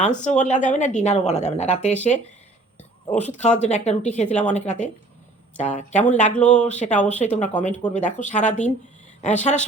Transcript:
লাঞ্চও বলা যাবে না, ডিনারও বলা যাবে না। রাতে এসে ওষুধ খাওয়ার জন্য একটা রুটি খেয়েছিলাম অনেক রাতে। তা কেমন লাগলো সেটা অবশ্যই তোমরা কমেন্ট করবে। দেখো সারাদিন সারা।